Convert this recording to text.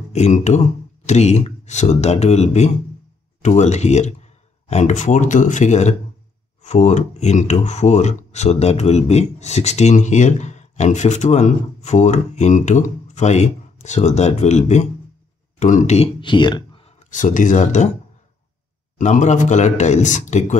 into 3, so that will be 12 here. And fourth figure 4 into 4, so that will be 16 here. And fifth one 4 into 5, so that will be 20 here. So these are the number of colored tiles required.